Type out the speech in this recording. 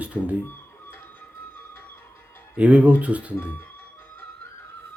ఏవేవో చూస్తుంది.